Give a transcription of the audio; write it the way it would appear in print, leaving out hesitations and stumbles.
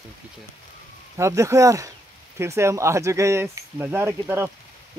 अब देखो यार फिर से हम आ चुके हैं इस नज़ारे की तरफ।